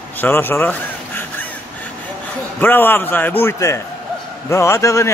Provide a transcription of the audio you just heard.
Shëro, shëro. Bravo Hamza, e mujte. Bravo, hajde edhe një.